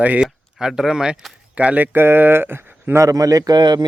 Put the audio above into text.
हा ड्रम आहे. काल एक नॉर्मल एक मी.